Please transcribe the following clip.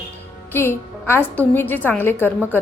की आज तुम्ही जे चांगले कर्म